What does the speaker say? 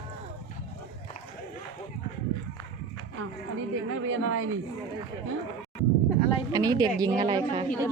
อ้าวอันนี้เด็กนักเรียนอะไรนี่ อันนี้เด็กหญิงอะไรคะ?